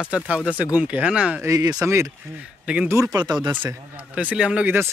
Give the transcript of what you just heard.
रास्ता था उधर से घूम के, है ना ये समीर, लेकिन दूर पड़ता उधर से, तो इसलिए हम लोग इधर से।